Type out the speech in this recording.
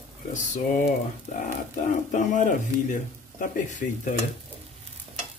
Olha só, tá uma maravilha. Tá perfeita, olha.